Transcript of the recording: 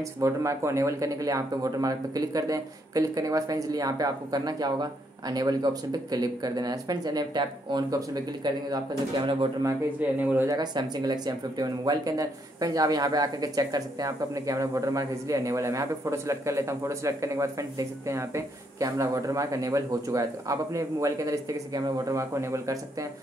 Watermark को enable करने के लिए यहाँ पे वाटरमार्क पे क्लिक कर दें। क्लिक करने के बाद फ्रेंड्स यहाँ पे आपको करना क्या होगा, अनेबल के ऑप्शन पे क्लिक कर देना है। Friends enable tap on के ऑप्शन पे क्लिक कर देंगे तो आपका जो कैमरा वाटरमार्क है इसलिए अनेबल हो जाएगा Samsung Galaxy M51 mobile के अंदर। फ्रेंड्स आप यहाँ पे आकर के चेक कर सकते हैं, आपका अपने camera watermark इसलिए अनेबल है। मैं यहाँ पे फोटो सेलेक्ट कर लेता हूँ। फोटो सेलेक्ट करने के बाद फ्रेंड्स देख सकते हैं यहाँ पे camera watermark enable हो चुका है। तो आप अपने मोबाइल के अंदर इस तरीके से कैमरा वाटरमार्क को अनेबल कर सकते हैं।